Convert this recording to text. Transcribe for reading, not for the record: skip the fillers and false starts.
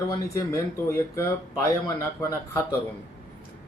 કરવાની છે મેન તો એક પાયામાં નાખવાના ખાતરોની.